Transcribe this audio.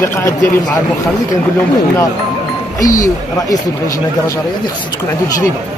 اللقاءات ديالي مع المنخرطين كنقول لهم بان اي رئيس اللي بغى يجي نادي الرجاء الرياضي خص تكون عنده تجربه.